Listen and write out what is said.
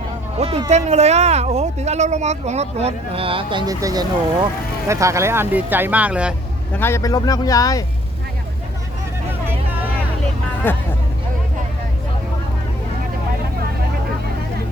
โอ้ตื่นเต้นกันเลยอ่ะโอ้โหตื่นอารมณ์ลงมาลงรถลงรถใจเย็นใจเย็นโอ้โหได้ถ่ายกันเลยอันดีใจมากเลยยังไงจะเป็นลมนะคุณยาย